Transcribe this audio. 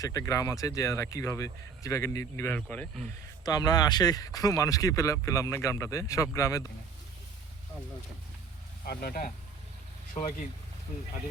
একটা গ্রাম আছে যে এরা কিভাবে জীবিকা নির্বাহ করে। তো আমরা আসে কোনো মানুষকেই পেলাম না গ্রামটাতে, সব গ্রামে 8-9টা সবাই কি।